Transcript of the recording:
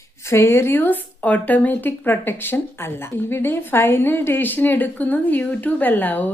Fair use automatic protection അല്ല. ഇവിടെ final decision എടുക്കുന്നത് യൂട്യൂബ് അല്ല.